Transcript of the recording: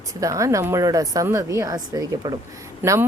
தான் நம்மளோட சந்ததி ஆசீர்வதிக்கப்படும்.